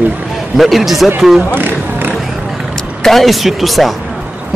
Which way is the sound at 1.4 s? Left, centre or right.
Right.